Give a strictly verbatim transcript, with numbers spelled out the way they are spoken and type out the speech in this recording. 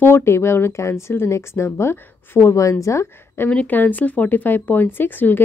four table, I'm going to cancel the next number, four ones are, and when you cancel forty-five point six, you'll get